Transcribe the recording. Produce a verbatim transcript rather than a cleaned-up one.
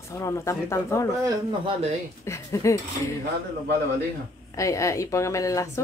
Solo, no estamos tan Sí, pero solos. No, pues, no sale ahí. Si sale, lo vale valija. Ay, ay, y póngamele el azul.